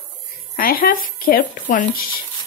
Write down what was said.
I have kept one.